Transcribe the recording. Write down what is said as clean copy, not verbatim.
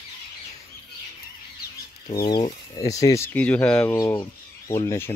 तो ऐसे इसकी जो है वो पोलिनेशन।